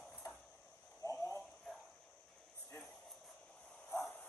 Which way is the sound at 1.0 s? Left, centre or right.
Left.